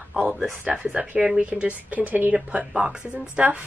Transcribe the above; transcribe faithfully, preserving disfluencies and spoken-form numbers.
All of this stuff is up here and we can just continue to put boxes and stuff.